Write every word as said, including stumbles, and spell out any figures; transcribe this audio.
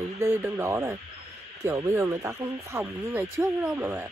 Đây đâu đó này. Kiểu bây giờ người ta không phòng như ngày trước đâu mọi người ạ.